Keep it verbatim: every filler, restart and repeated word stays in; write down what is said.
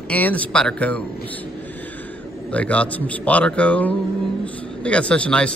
And the Spydercos. They got some Spydercos. They got such a nice